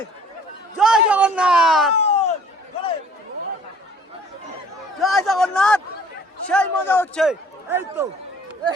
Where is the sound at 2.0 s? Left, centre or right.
Centre.